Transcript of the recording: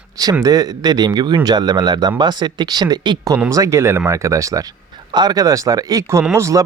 Şimdi dediğim gibi güncellemelerden bahsettik. Şimdi ilk konumuza gelelim arkadaşlar. Arkadaşlar, ilk konumuz.